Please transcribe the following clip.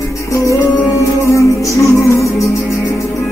Oh, I'm true.